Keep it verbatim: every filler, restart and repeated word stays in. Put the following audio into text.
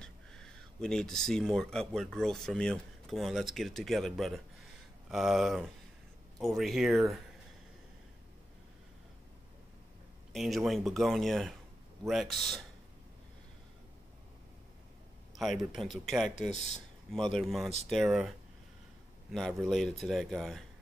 We need to see more upward growth from you. Come on, let's get it together, brother. Uh, over here, Angel Wing Begonia, Rex, Hybrid Pencil Cactus, Mother Monstera, not related to that guy.